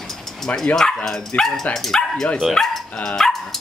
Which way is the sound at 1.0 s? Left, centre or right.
Centre.